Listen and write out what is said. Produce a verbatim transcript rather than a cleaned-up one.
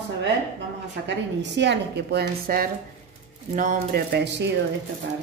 A ver, vamos a sacar iniciales que pueden ser nombre, apellido de esta persona.